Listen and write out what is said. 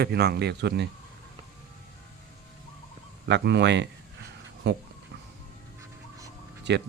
พี่น้องเลขชุดนี้ หลักหน่วย 6 7